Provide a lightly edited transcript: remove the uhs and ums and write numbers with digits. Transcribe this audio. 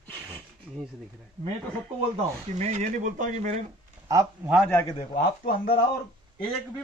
यहीं से दिख रहा है। मैं तो सबको बोलता हूँ कि मैं ये नहीं बोलता हूँ कि मेरे, आप वहां जाके देखो, आप तो अंदर आओ और एक भी।